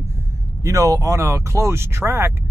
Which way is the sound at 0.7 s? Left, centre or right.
Right.